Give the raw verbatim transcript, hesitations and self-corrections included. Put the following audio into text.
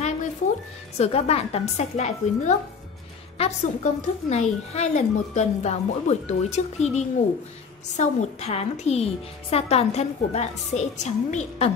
hai mươi phút rồi các bạn tắm sạch lại với nước. Áp dụng công thức này hai lần một tuần vào mỗi buổi tối trước khi đi ngủ. Sau một tháng thì da toàn thân của bạn sẽ trắng mịn ẩm.